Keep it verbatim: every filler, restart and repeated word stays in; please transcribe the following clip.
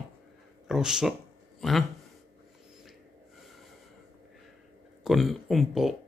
Rosso, eh? Con un po'